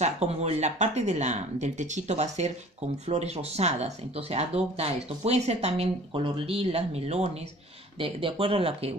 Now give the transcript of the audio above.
Como la parte del techito va a ser con flores rosadas, entonces ad hoc da esto. Pueden ser también color lilas, melones, de acuerdo a lo que